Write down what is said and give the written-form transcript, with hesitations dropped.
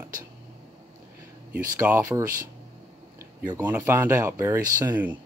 You scoffers, you're going to find out very soon.